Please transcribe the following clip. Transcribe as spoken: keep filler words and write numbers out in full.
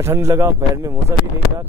ठंड लगा, पैर में मोजा भी नहीं था।